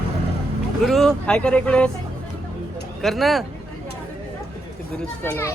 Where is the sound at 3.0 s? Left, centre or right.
Centre.